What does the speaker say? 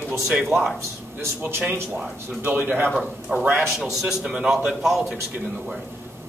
Will save lives. This will change lives. The ability to have a rational system and not let politics get in the way.